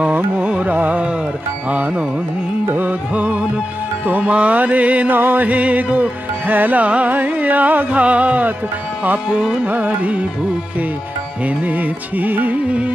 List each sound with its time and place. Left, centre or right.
0.1 s carnatic music: right
0.7 s music: right
1.7 s music: right
2.7 s carnatic music: right
4.0 s speech: right
4.3 s music: right
5.1 s music: right
5.5 s music: right
6.8 s music: right
9.3 s music: centre
9.7 s music: right
11.4 s music: right